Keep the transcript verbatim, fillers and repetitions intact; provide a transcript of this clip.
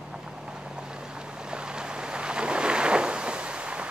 (no speech)